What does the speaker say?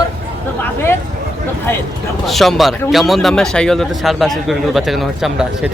সোমবার। কেমন দামে সাইকেল ষাঁড় বাছুর গরুগুলো বাচ্চা কেনা হচ্ছে আমরা সে।